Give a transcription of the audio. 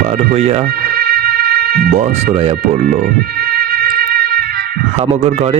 পার হইয়া বছর আইয়া পড়ল। আমাগর ঘরে।